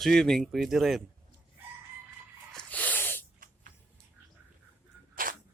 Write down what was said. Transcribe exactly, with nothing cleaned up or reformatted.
Swimming, pwede rin.